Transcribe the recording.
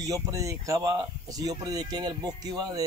Yo predicaba, si yo prediqué en el bosque iba de